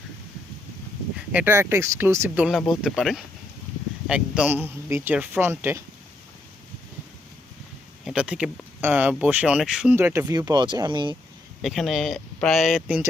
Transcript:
এটা একটা এক্সক্লুসিভ দোলনা বলতে পারেন, একদম বিচের ফ্রন্টে। এটা থেকে বসে অনেক সুন্দর একটা ভিউ পাওয়া যায়। আমি এখানে প্রায় 3-4